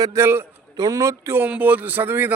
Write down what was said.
99%